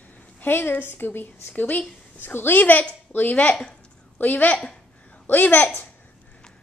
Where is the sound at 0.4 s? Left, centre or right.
Left.